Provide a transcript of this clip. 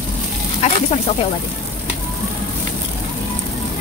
I think this one is okay already.